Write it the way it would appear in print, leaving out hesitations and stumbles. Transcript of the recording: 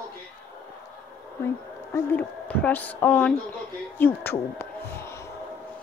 I'm gonna press on YouTube.